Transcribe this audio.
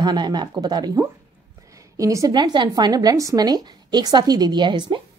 बढ़ाना है, मैं आपको बता रही हूँ। Initial blends and final blends मैंने एक साथ ही दे दिया है इसमें।